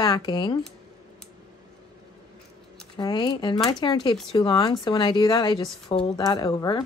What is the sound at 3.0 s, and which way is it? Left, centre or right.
Speech, centre.